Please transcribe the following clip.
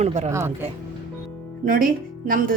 ಬರೋಣ ಅಂತೆ. ನೋಡಿ, ನಮ್ಮದು.